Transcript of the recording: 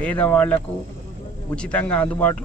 పేదవాళ్లకు ఉచితంగా అందుబాటులో.